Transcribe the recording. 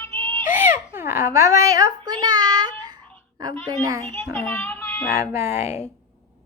Ah, bye-bye. Off ko na. Off ko na. Sige, salamat. Bye-bye.